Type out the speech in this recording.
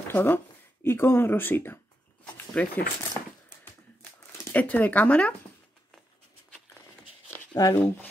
Todo. Y con rosita. Precioso. Este de cámara. La luz.